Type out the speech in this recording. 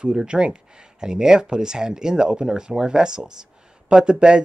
Food or drink, and he may have put his hand in the open earthenware vessels. But the